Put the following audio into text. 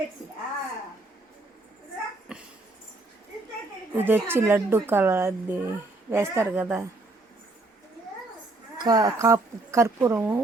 ఇది వచ్చి లడ్డు కలర్ వేస్తారు కదా, కర్పూరము.